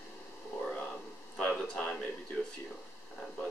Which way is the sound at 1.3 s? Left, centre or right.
Centre.